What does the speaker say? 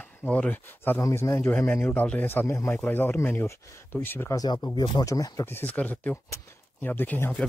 और साथ में हम इसमें जो है मैन्योर डाल रहे हैं, साथ में माइक्रोराइजा और मैन्योर। तो इसी प्रकार से आप लोग भी अपने ऑर्चर्ड में प्रैक्टिस कर सकते हो। ये आप देखिए यहाँ पे।